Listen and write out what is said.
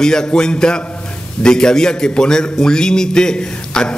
Habida cuenta de que había que poner un límite a